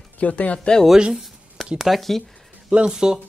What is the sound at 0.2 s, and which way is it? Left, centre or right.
Speech, left.